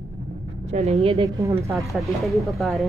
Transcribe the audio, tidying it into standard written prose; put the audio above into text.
चलें, ये देखें हम साथ साथ इसे भी पका रहे हैं।